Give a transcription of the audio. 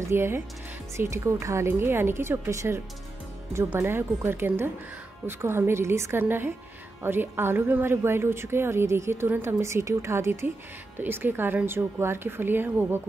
दिया है, सीटी को उठा लेंगे, यानी कि जो प्रेशर जो बना है कुकर के अंदर उसको हमें रिलीज़ करना है। और ये आलू भी हमारे बॉयल हो चुके हैं और ये देखिए तुरंत हमने सीटी उठा दी थी, तो इसके कारण जो ग्वार की फलियां हैं वो।